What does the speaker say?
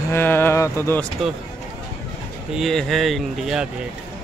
तो दोस्तों ये है इंडिया गेट।